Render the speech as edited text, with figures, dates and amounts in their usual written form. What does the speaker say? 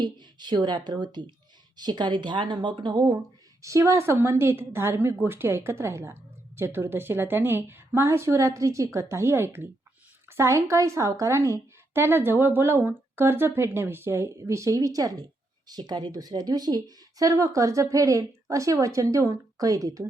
शिवरात्र होती. शिकारी ध्यानमग्न होऊन शिवासंबंधित धार्मिक गोष्टी ऐकत राहिला. चतुर्दशीला त्याने महाशिवरात्रीची कथाही ऐकली. सायंकाळी सावकाराने त्याला जवळ बोलावून कर्ज फेडण्याविषयी विचारले. शिकारी दुसऱ्या दिवशी सर्व कर्ज फेडेल असे वचन देऊन कैदेतून.